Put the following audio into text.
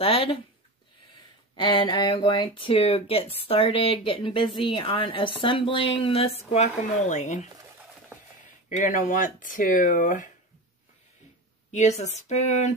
Said. And I am going to get started getting busy on assembling this guacamole. You're going to want to use a spoon.